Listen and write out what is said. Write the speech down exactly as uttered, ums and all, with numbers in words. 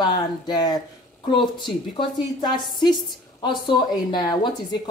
And uh, clove tea, because it assists also in uh, what is it called?